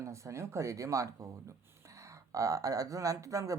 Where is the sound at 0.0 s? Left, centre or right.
Right.